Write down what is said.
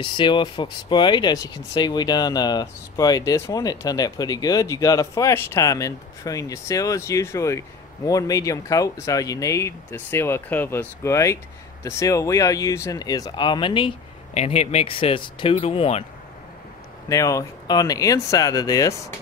Sealer sprayed. As you can see, we done sprayed this one. It turned out pretty good. You got a fresh time in between your sealers. Usually one medium coat is all you need. The sealer covers great. The sealer we are using is Omni, and it mixes 2 to 1. Now on the inside of this,